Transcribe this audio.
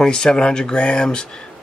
2,700 grams.